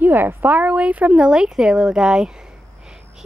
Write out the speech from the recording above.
You are far away from the lake there, little guy.